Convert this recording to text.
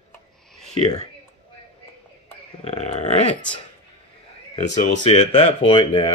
here. All right. And so we'll see at that point now